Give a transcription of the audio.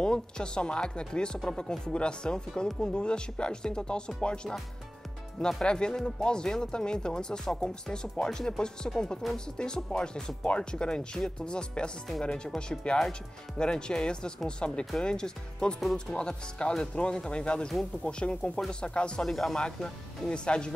Monte a sua máquina, crie sua própria configuração, ficando com dúvida, a Chipart tem total suporte na pré-venda e no pós-venda também. Então, antes da sua compra você tem suporte, e depois que você comprou também você tem suporte. Tem suporte, garantia, todas as peças têm garantia com a Chipart, garantia extras com os fabricantes, todos os produtos com nota fiscal eletrônica, vai enviado junto, chega no conforto da sua casa, só ligar a máquina e iniciar a diversão.